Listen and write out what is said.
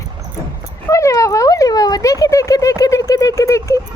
ওলে বাবা, ওলে বাবা, দেখি দেখি দেখি দেখি দেখি দেখি।